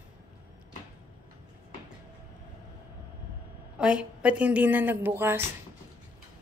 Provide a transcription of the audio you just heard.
Ay, ba't hindi na nagbukas?